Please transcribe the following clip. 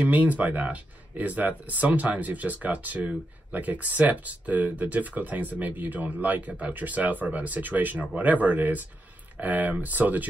She means by that is that sometimes you've just got to like accept the difficult things that maybe you don't like about yourself or about a situation or whatever it is, so that you